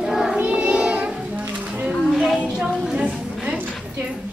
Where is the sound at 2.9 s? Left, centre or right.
Right.